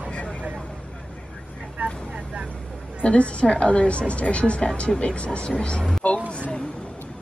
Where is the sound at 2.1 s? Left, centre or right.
Right.